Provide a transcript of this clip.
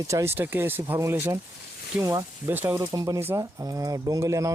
40% SC formulation किंवा best agro कंपनीचा dongle या नावाने.